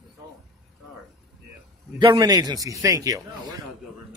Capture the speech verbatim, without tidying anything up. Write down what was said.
Sorry. Yeah. Government agency, thank you. No, we're not government.